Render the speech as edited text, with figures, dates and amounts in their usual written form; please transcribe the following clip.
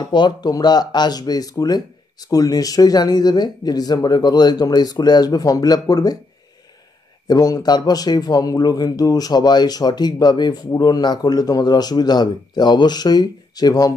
তারপর তোমরা আসবে স্কুলে, স্কুল নিশ্চয়ই জানিয়ে দেবে যে ডিসেম্বরের কত তারিখ তোমরা স্কুলে আসবে, form fill up করবে। এবং তারপর সেই ফর্মগুলো কিন্তু সবাই সঠিকভাবে পূরণ না করলে তোমাদের অসুবিধা হবে। তাই অবশ্যই সেই ফর্ম।